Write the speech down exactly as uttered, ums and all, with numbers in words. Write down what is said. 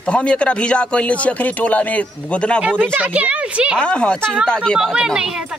तऽ हम एकरा भिजा कऽ अनले छी अखनी टोला में गोदना गोदै छलियै। हाँ हाँ, चिंता के बात नहीं है।